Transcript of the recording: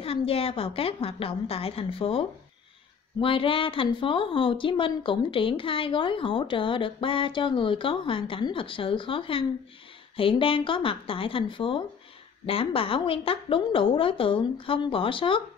Tham gia vào các hoạt động tại thành phố. Ngoài ra, thành phố Hồ Chí Minh cũng triển khai gói hỗ trợ đợt 3 cho người có hoàn cảnh thật sự khó khăn, hiện đang có mặt tại thành phố, đảm bảo nguyên tắc đúng đủ đối tượng, không bỏ sót.